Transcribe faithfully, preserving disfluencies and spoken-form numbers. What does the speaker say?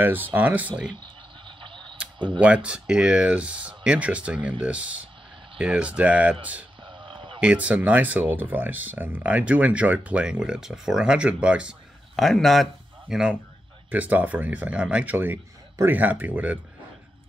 Honestly, what is interesting in this is that it's a nice little device, and I do enjoy playing with it. For a hundred bucks, I'm not, you know, pissed off or anything. I'm actually pretty happy with it.